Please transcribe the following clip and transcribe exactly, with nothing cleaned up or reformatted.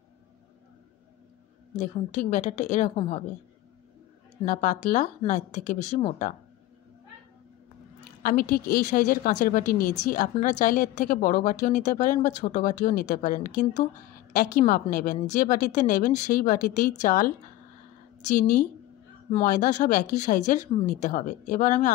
দেখুন ঠিক ব্যাটারটা এরকম হবে, না পাতলা না এর থেকে বেশি মোটা। আমি ঠিক এই সাইজের কাঁচের বাটি নিয়েছি। আপনারা চাইলে এর থেকে বড় বাটিও নিতে পারেন বা ছোটো বাটিও নিতে পারেন, কিন্তু একই মাপ নেবেন। যে বাটিতে নেবেন সেই বাটিতেই চাল, চিনি, ময়দা সব একই সাইজের নিতে হবে। এবার আমি